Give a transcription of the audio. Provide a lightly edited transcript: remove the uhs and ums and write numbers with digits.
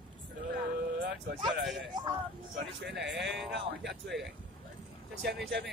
要转下来了，转一圈嘞，哎，那往下坠嘞，在下面，下面。